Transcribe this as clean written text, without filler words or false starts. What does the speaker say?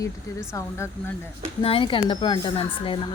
ഇട്ടിട്ടൊരു sound ആക്കുന്നുണ്ട്. നായിനെ കണ്ടപ്പോഴാണ് കേട്ടോ മനസ്സിലായത്. നമ്മൾ.